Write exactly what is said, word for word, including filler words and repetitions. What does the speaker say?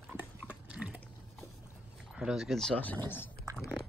Are those good sausages?